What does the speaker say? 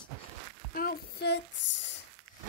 Outfits.